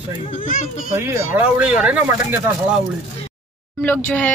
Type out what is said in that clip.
सही है, हड़ाउड़ी है ना मटन के साथ हड़ाउड़ी। हम लोग जो है।